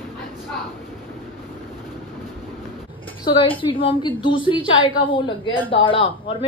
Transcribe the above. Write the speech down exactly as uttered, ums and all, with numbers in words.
अच्छा। So guys, sweet mom की दूसरी चाय का वो लग गया दाड़ा, और मैं।